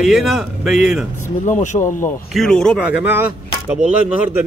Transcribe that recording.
بينه بينه. بسم الله ما شاء الله. كيلو وربع يا جماعة. طب والله النهارده.